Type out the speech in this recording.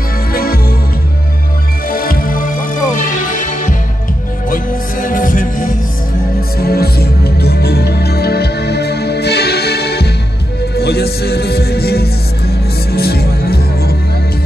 Voy a ser feliz con o sin tu amor. Voy a ser feliz con o sin tu amor.